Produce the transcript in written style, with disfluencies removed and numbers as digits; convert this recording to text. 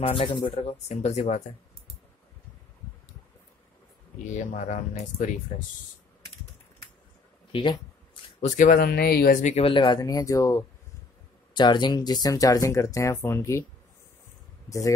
मारना है कंप्यूटर को, सिंपल सी बात है। ये मारा हमने इसको रिफ्रेश, ठीक है। उसके बाद हमने USB cable लगा देनी है, जो चार्जिंग, जिससे हम चार्जिंग करते हैं फ़ोन की। जैसे।